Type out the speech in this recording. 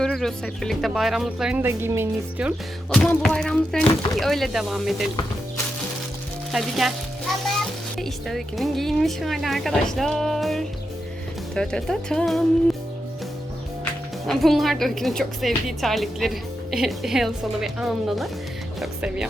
Görürüz hep birlikte. Bayramlıklarını da giymeni istiyorum. O zaman bu bayramlıklarını giy, öyle devam edelim. Hadi gel. İşte Öykü'nün giyinmiş hali arkadaşlar. Ta ta ta tam. Bunlar da Öykü'nün çok sevdiği terlikleri. Elsa'lı ve Anna'lı. Çok seviyor.